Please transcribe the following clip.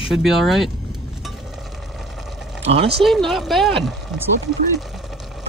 Should be all right. Honestly, not bad. It's looking pretty.